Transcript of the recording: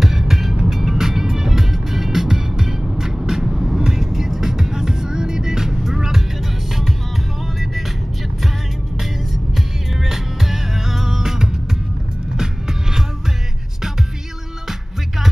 Make it a sunny day, rockin' a summer holiday. Your time is here and now. Hurry, stop feeling low. We got.